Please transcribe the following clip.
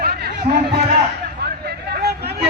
சூப்பரா.